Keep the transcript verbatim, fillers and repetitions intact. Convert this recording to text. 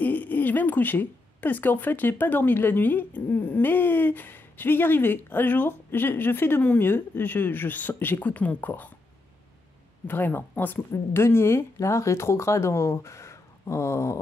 Et, et je vais me coucher, parce qu'en fait, j'ai pas dormi de la nuit, mais je vais y arriver. Un jour, je, je fais de mon mieux, je, je, j'écoute mon corps. Vraiment. En ce, denier, là, rétrograde en, en,